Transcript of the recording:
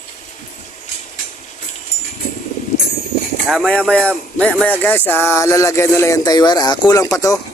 Maya maya, maya, maya guys, lalagay nila yung tie wire. Kulang pa to.